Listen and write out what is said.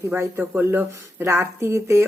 অতিবাহিত করল। রাত্রিতে।